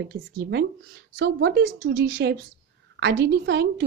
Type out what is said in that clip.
Is given. So what is 2D shapes? Identifying.